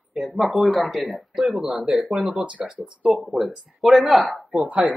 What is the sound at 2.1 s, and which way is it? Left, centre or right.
Speech, right.